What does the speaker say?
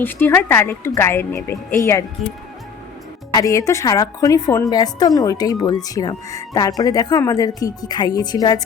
মিষ্টি হয় তাহলে একটু গায়ে নেবে, এই আর কি। আর এ তো সারাক্ষণই ফোন ব্যস্ত, আমি ওইটাই বলছিলাম। তারপরে দেখো আমাদের কি কি খাইয়েছিল আজ।